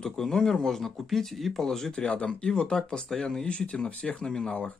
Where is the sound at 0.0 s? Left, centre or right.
Centre.